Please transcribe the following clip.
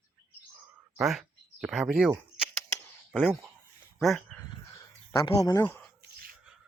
มาจะพาไปเที่ยว มาเร็ว มา ตามพ่อมาเร็ว